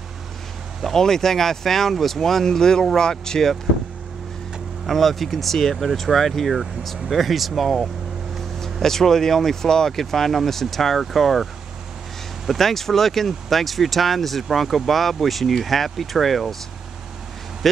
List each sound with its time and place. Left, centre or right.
0.8 s speech: centre
4.8 s speech: centre
12.4 s speech: centre